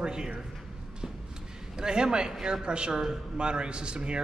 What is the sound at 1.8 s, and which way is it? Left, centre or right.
Speech, right.